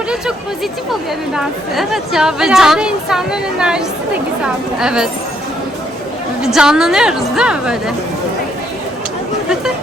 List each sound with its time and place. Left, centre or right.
1.4 s speech: centre
6.4 s speech: centre